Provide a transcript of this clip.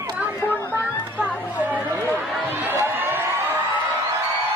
ทำบุญบ้าง